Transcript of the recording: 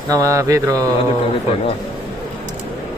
No, ma Pietro. No.